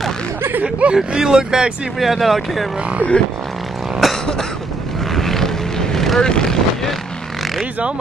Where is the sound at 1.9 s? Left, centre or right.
Centre.